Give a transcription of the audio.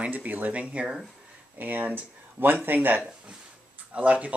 To be living here. And one thing that a lot of people